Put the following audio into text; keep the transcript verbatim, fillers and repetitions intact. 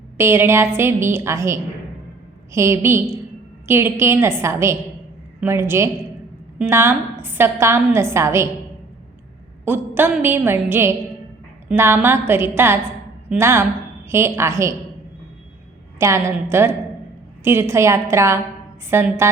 पेरण्याचे B आहे. हे B किडके नसावे, म्हणजे नाम सकाम नसावे. उत्तम बी म्हणजे नामाकरिताच नाम हे आहे. त्यानंतर तीर्थयात्रा, संतां.